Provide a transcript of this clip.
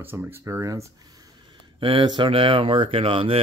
Some experience. And so now I'm working on